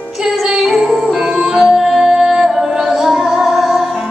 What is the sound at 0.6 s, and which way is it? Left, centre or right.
Music, centre.